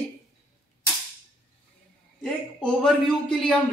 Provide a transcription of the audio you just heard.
एक ओवरव्यू के लिए हम।